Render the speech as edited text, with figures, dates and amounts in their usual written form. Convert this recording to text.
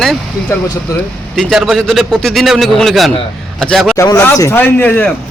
3-4 বছর ধরে। 3-4 বছর ধরে প্রতিদিন আপনি ঘুগনি খান? হ্যাঁ। আচ্ছা, এখন কেমন লাগছে?